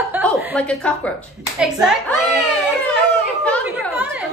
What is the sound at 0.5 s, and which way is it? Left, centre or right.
A woman's voice, centre.